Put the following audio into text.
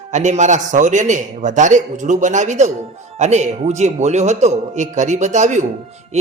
અને મારા શૌર્યને વધારે ઉજળું બનાવી દઉં અને હું જે બોલ્યો હતો એ કરી બતાવ્યું. એ.